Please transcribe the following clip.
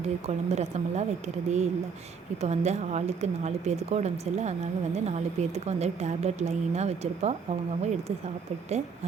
குழம்பு ரசமெல்லாம் வைக்கிறதே இல்லை. இப்போ வந்து ஆளுக்கு 4 பேர்த்துக்கும் உடம்பு சரியில்லை. அதனால் வந்து 4 பேர்த்துக்கும் வந்து டேப்லெட் லைனாக வச்சுருப்போம். அவங்கவுங்க எடுத்து சாப்பிட்டு.